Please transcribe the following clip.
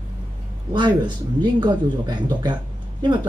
Virus 唔應該叫做病毒嘅，因為。